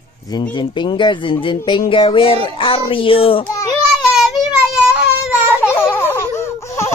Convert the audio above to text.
Zinzin finger, Zinzin finger, where are you? Here I am, here I am.